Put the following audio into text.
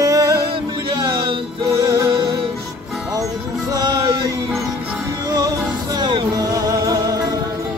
Semelhantes aos luzeiros que o céu dá.